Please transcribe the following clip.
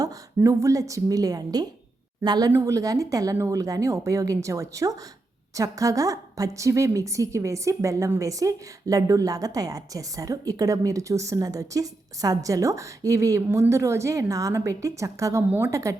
నువ్వుల చిమ్మిలే అండి. నల్ల నువ్వులు కానీ తెల్ల నువ్వులు కానీ ఉపయోగించవచ్చు. చక్కగా పచ్చివే మిక్సీకి వేసి బెల్లం వేసి లడ్డూల్లాగా తయారు చేస్తారు. ఇక్కడ మీరు చూస్తున్నది వచ్చి సజ్జలు. ఇవి ముందు రోజే నానబెట్టి చక్కగా మూట కట్టి.